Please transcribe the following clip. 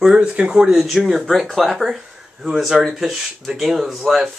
We're here with Concordia junior Brent Clapper, who has already pitched the game of his life.